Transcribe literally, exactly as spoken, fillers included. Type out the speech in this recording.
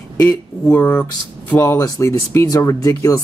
It works flawlessly. The speeds are ridiculous.